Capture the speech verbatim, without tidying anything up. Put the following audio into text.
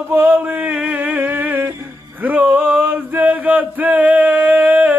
Boli, kroz njega te.